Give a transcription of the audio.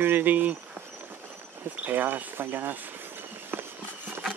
Community has passed, I guess.